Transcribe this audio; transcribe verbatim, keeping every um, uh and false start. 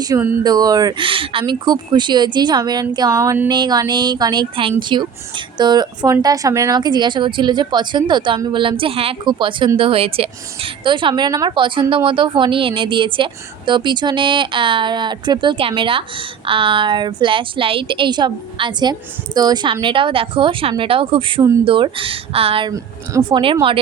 সুন্দর। আমি খুব খুশি হয়েছি। সমীরণকে অনেক অনেক অনেক thank you. তো ফোনটা সমীরণ আমাকে জিজ্ঞাসা করছিলো যে পছন্দ, তো আমি বললাম যে হ্যাঁ, খুব পছন্দ হয়েছে। তো সমীরণ আমার পছন্দ মতো ফোনই এনে দিয়েছে। তো পিছনে ট্রিপল ক্যামেরা আর ফ্ল্যাশ লাইট এইসব আছে। তো সামনেটাও দেখো, সামনেটাও খুব সুন্দর। আর ফোনের মডেল।